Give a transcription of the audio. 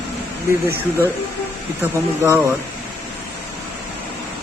Bir de şurada bir tapamız daha var.